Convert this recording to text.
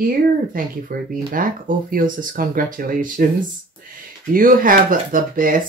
Here, thank you for being back. Ophiuchus, congratulations. You have the best.